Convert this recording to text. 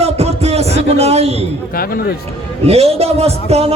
పూర్తి చేసుకున్నాయి. కాకనూరు. ఏడవ స్థానం.